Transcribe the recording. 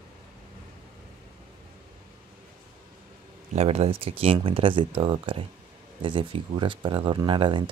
La verdad es que aquí encuentras de todo, caray. Desde figuras para adornar adentro.